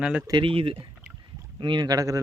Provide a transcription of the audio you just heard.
நல்லா தெரியுது மீன் கிடக்குறது.